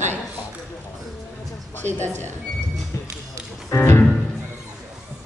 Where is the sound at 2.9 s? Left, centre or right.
Left.